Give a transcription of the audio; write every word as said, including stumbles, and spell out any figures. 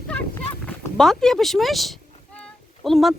Bant mı yapışmış? Oğlum bant.